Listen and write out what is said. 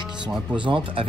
Qui sont imposantes.